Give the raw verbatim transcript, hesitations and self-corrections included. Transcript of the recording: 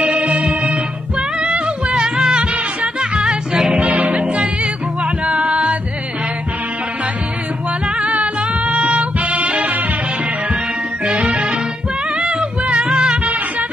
Shada caashaq midkaygu wacnaade marna ii walaalow.